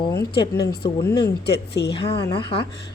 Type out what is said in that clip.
7101745 นะคะ